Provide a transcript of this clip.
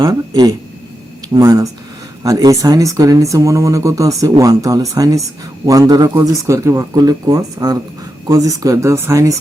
A minus, আর এই sign স্কোয়ারের নিচে মনে মনে কত আছে? ওয়ান। তাহলে সাইন ওয়ান দ্বারা কজ স্কোয়ারকে ভাগ করলে কস, আর কজ স্কোয়ার দ্বারা সাইন।